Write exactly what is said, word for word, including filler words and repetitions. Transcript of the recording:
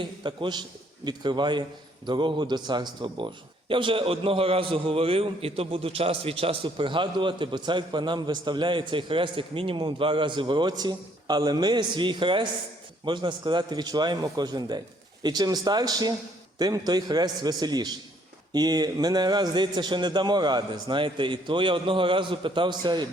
Також відкриває дорогу до Царства Божого. Я вже одного разу говорив, і то буду час від часу пригадувати, бо церква нам виставляє цей хрест як мінімум два рази в році, але ми свій хрест, можна сказати, відчуваємо кожен день. І чим старші, тим той хрест веселіший. І мене раз здається, що не дамо ради, знаєте, і то я одного разу питався.